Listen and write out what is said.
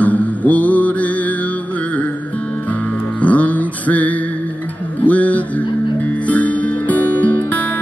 Whatever unfair weather.